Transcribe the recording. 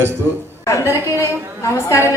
చేస్తూ అందరికీ నమస్కారం.